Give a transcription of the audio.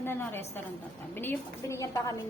Ganda ng restaurant na to. Binigyan pa kami.